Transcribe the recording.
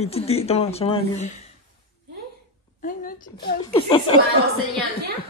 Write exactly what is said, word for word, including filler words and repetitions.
Titi, toma, llama a alguien. Ay, no, chicas. Para señal.